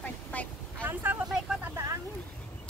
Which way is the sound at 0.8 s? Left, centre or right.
Right.